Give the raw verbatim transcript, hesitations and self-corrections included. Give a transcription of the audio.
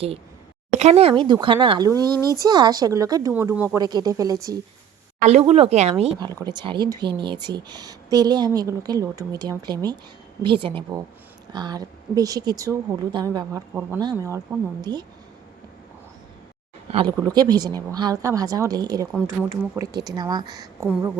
এখানে আমি দুখানা আলু নিয়ে নিয়েছি আর সেগুলোকে ডুমো ডুমো করে কেটে ফেলেছি। আলুগুলোকে আমি ভালো করে ছাড়িয়ে ধুয়ে নিয়েছি। তেলে আমি এগুলোকে low to medium ফ্লেমে ভেজে নেব। আর বেশি কিছু হলুদ আমি ব্যবহার করব না, আমি অল্প নুন দিয়ে আলুগুলোকে ভেজে নেব। হালকা ভাজা হলেই এরকম ডুমো ডুমো করে কেটে নেওয়া কুমড়ো।